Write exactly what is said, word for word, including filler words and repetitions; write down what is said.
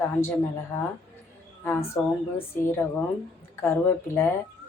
காஞ்ச மிளகா, சோம்பு, சீரகம், கருவேப்பிலை.